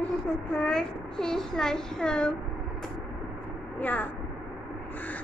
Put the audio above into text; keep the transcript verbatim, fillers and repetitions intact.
This is her. She's like so, yeah.